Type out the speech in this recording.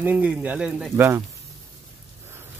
20.000 trở lên đây. Vâng.